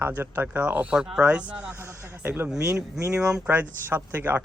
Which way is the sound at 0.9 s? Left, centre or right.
Centre.